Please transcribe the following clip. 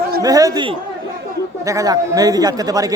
মেহেদি, দেখা যাক মেহেদিকে আটকাতে পারে।